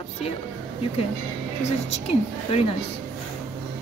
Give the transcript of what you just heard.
See, you can. This is chicken. Very nice.